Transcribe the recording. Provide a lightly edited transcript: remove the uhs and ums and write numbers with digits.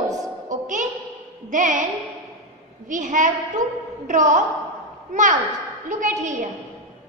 Okay, then we have to draw mouth. Look at here.